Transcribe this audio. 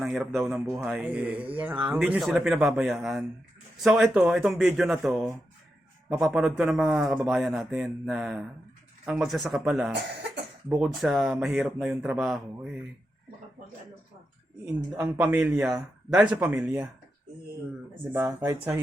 Ng hirap daw ng buhay, eh, Ay, yan ang gusto hindi nyo sila ko. pinababayaan. So itong video na to, mapapanood to ng mga kababayan natin na ang magsasaka pala, bukod sa mahirap na yung trabaho, eh, ang pamilya, dahil sa pamilya, 'di ba? Kahit sa